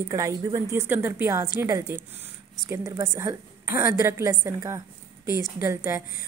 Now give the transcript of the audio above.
कढ़ाई भी बनती है, उसके अंदर प्याज नहीं डलते, उसके अंदर बस अदरक लहसुन का पेस्ट डलता है।